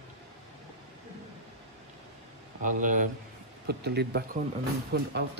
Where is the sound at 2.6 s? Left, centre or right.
Right.